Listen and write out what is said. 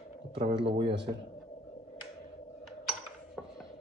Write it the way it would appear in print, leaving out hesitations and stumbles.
Otra vez lo voy a hacer.